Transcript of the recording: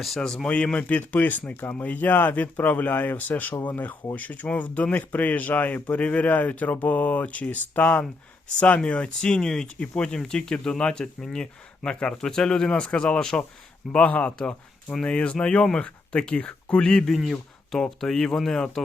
З моїми підписниками. Я відправляю все, що вони хочуть. До них приїжджаю, перевіряють робочий стан, самі оцінюють і потім тільки донатять мені на карту. Ця людина сказала, що багато у неї знайомих таких кулібінів, тобто, і вони ото.